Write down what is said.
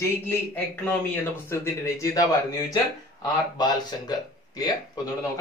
Jaitley economy എന്ന പുസ്തകത്തിന്റെ രചയിതാവ് ആരെന്ന് ചോദിച്ചാൽ ആർ ബാലശങ്കർ. ക്ലിയർ? അപ്പൊ ഒന്നുകൂടെ നോക്കാം.